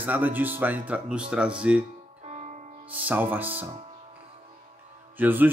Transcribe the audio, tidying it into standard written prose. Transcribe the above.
Nada disso vai nos trazer salvação. Jesus